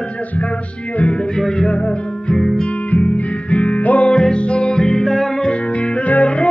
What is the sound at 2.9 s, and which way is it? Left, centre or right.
Music, left.